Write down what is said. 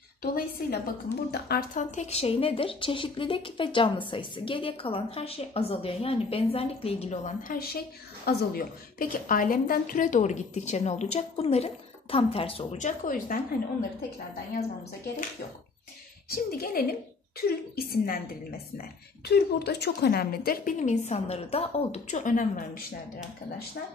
Dolayısıyla bakın burada artan tek şey nedir? Çeşitlilik ve canlı sayısı. Geriye kalan her şey azalıyor. Yani benzerlikle ilgili olan her şey azalıyor. Peki alemden türe doğru gittikçe ne olacak? Bunların tam tersi olacak. O yüzden hani onları tekrardan yazmamıza gerek yok. Şimdi gelelim türün isimlendirilmesine. Tür burada çok önemlidir. Bilim insanları da oldukça önem vermişlerdir arkadaşlar.